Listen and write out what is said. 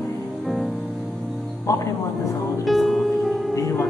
මා ප්‍රේමවන්ත සහෝදර සහෝදරියනි, දේව.